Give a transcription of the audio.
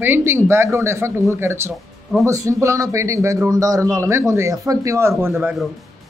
Painting background effect உங்களுக்கு கிடச்சிரும். ரொம்ப சிம்பிளான பெயிண்டிங் பேக்ரவுண்டாக இருந்தாலுமே கொஞ்சம் எஃபெக்டிவாக இருக்கும் இந்த பேக்ரவுண்ட்.